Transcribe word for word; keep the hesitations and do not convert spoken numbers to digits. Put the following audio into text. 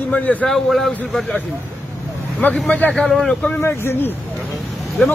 Man yasaa wala usul fadl asim. Macky bi ma jàkkaarloo ne comme ni ma gisee nii. La ma.